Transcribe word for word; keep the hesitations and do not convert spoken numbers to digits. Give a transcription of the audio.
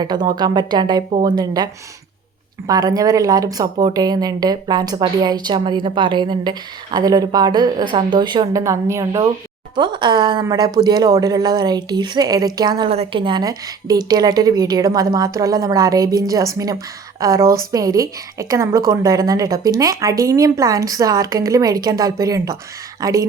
കേട്ടോ, നോക്കാൻ പറ്റാണ്ടായി പോകുന്നുണ്ട്. പറഞ്ഞവരെല്ലാവരും സപ്പോർട്ട് ചെയ്യുന്നുണ്ട്. പ്ലാന്റ്സ് പതിയെ അയച്ചാൽ മതി എന്ന് പറയുന്നുണ്ട്. അതിലൊരുപാട് സന്തോഷമുണ്ട്, നന്ദിയുണ്ട്. അപ്പോൾ നമ്മുടെ പുതിയ ലോഡിലുള്ള വെറൈറ്റീസ് ഏതൊക്കെയാണെന്നുള്ളതൊക്കെ ഞാൻ ഡീറ്റെയിൽ ആയിട്ടൊരു വീഡിയോ ഇടും. അത് മാത്രമല്ല, നമ്മുടെ അറേബ്യൻ ജാസ്മിനും റോസ്മേരി ഒക്കെ നമ്മൾ കൊണ്ടുവരുന്നുണ്ട് കേട്ടോ. പിന്നെ അഡീനിയം പ്ലാന്റ്സ് ആർക്കെങ്കിലും മേടിക്കാൻ താല്പര്യമുണ്ടോ? അഡീ.